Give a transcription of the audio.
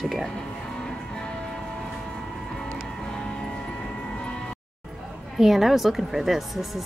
To get. And I was looking for this. This is